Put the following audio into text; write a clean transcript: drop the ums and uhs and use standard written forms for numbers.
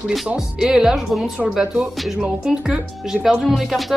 Tous les sens. Et là je remonte sur le bateau et je me rends compte que j'ai perdu mon écarteur.